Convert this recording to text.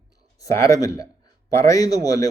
സാരമില്ല, പറയുന്ന പോലെ.